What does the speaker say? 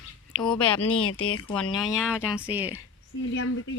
โอ้แบบนี้ติขวนยาวๆจังซี่ สี่เหลี่ยมไป